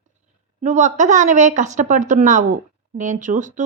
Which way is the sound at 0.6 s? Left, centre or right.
Right.